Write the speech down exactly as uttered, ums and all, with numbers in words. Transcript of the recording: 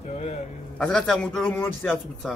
Asi katsamwa utoro munoti sei asi kutsamwa.